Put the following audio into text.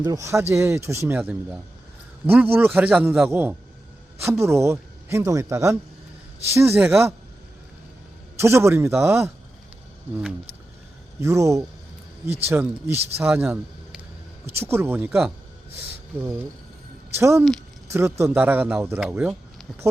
화재에 조심해야 됩니다. 물불을 가리지 않는다고 함부로 행동했다간 신세가 조져버립니다. 유로 2024년 축구를 보니까 처음 들었던 나라가 나오더라고요.